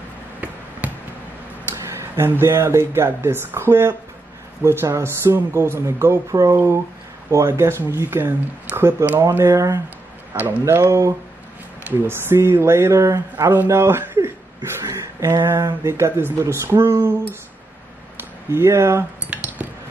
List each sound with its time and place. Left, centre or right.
0.4 s basketball bounce: right
1.8 s speech: right
18.5 s speech: right
19.3 s cutlery: right